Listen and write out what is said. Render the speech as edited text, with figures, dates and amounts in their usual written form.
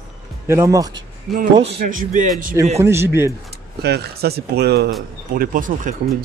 Il y a la marque. Non, POS. JBL, JBL. Et vous prenez JBL. Frère, ça c'est pour les poissons, frère, comme il